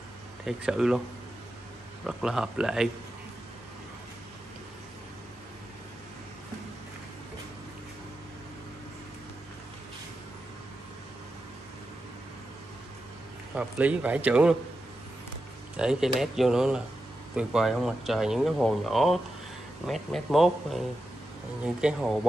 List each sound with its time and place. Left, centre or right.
0.5 s speech: centre
2.0 s speech: centre
13.6 s speech: centre
15.7 s speech: centre